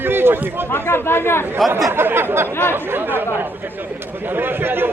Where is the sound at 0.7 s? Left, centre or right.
Left.